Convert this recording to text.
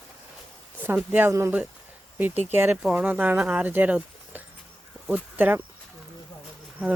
സന്ധ്യ ആവുന്ന മുമ്പ് വീട്ടിൽ കയറി പോകണമെന്നാണ് ആർജയുടെ ഉത്തരം.